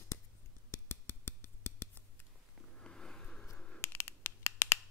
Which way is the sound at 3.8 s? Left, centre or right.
Left.